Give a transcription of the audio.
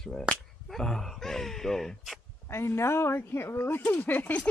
Man. Oh my god. I know, I can't believe it.